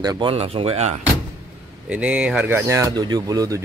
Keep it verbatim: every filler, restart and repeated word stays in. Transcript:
Telepon, langsung W A. Ini harganya tujuh puluh tujuh.